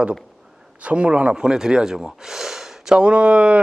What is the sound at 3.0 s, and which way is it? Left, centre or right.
Speech, right.